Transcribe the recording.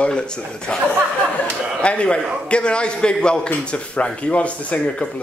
Toilets at the time. Anyway, give a nice big welcome to Frank. He wants to sing a couple